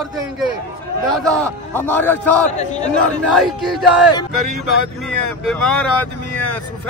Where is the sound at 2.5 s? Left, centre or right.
Left.